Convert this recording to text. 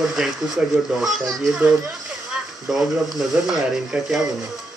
और जेंकू का जो डॉग था, ये दो डॉग अब नज़र नहीं आ रहे, इनका क्या बना?